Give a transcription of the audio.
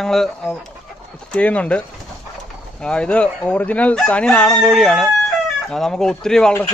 ഞങ്ങൾ ചെയ്യുന്നുണ്ട്. ഇത് ഒറിജിനൽ തനി നാടൻ കോഴിയാണ്. നമുക്ക് ഒത്തിരി വളർച്ച.